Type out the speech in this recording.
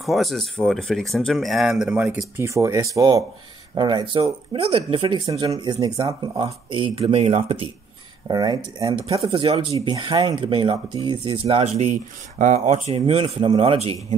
Causes for nephritic syndrome, and the mnemonic is P4S4. All right, so we know that nephritic syndrome is an example of a glomerulopathy. All right, and the pathophysiology behind glomerulopathies is largely autoimmune phenomenology.